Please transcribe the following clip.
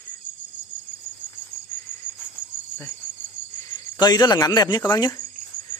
Đây. Cây rất là ngắn đẹp nhé các bác nhé.